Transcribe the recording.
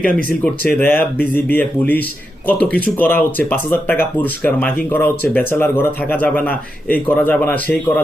মিছিল করছে, RAB, BGB, police, কত কিছু করা হচ্ছে, 5,000 টাকা পুরস্কার, মাইকিং করা হচ্ছে, ব্যাচেলার ঘরে থাকা যাবে না, এই করা যাবে না, সেই করা।